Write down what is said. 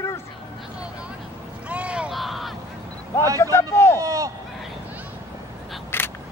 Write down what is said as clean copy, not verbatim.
Come on, get that ball.